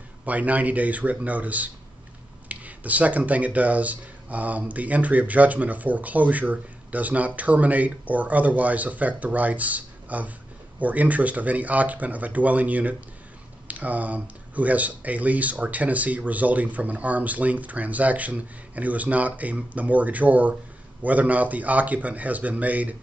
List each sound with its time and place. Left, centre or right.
0.2 s speech: right